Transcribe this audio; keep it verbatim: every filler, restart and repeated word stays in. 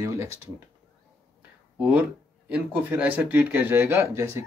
Will extinct. और इनको फिर ऐसा ट्रीट किया जाएगा जैसे।